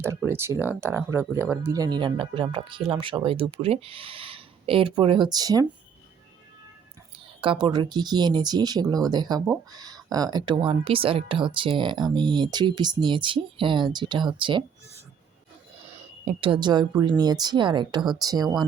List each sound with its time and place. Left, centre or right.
0.0 s speech: centre
7.4 s speech: centre
16.2 s speech: right